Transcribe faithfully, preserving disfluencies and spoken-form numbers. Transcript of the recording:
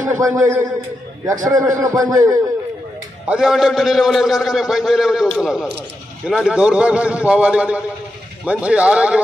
పనిచేయదు, x ray machine పనిచేయవు. అదేమంటే బిల్లులు ఇవ్వలేదు కనుక మేము పని చేయలేమని చెబుతున్నారు. ఇలాంటి దౌర్భాగ్య స్థితి పోవాలి. మంచి ఆరోగ్య.